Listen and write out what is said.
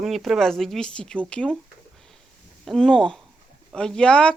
Мені привезли 200 тюків. Но я